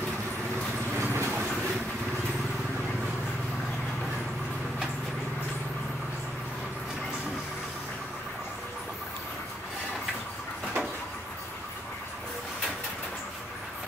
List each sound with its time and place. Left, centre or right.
0.9 s vehicle: right